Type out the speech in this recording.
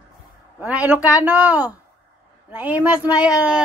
Mga Ilocano, naimas may.